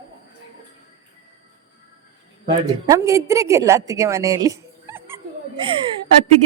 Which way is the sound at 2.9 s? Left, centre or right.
Centre.